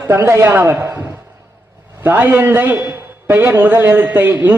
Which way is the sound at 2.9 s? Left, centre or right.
Right.